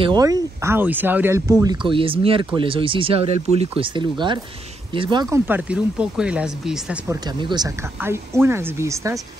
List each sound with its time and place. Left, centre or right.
0.0 s speech: centre
7.2 s speech: centre